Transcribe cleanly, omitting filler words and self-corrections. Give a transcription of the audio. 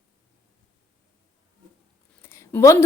বন্ধু।